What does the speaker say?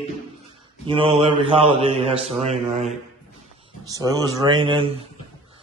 You know, every holiday it has to rain, right? So it was raining.